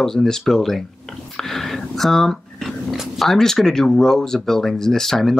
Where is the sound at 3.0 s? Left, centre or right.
Centre.